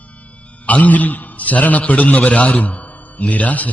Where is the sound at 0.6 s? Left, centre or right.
Left.